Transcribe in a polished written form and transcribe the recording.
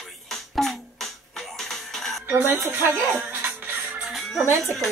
로맨틱하게? Romantically.